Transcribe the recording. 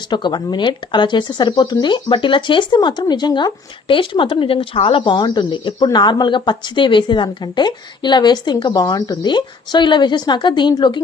ఒక 1 మినిట్ అలా చేస్తే సరిపోతుంది. బట్ ఇలా చేస్తే మాత్రం నిజంగా టేస్ట్ మాత్రం నిజంగా చాలా బాగుంటుంది. ఎప్పుడు నార్మల్గా పచ్చిదే వేసేదానికంటే ఇలా వేస్తే ఇంకా బాగుంటుంది. సో ఇలా వేసేసినాక దీంట్లోకి